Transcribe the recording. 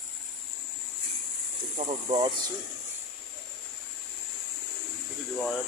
The top of Broad Street. This is the Royal.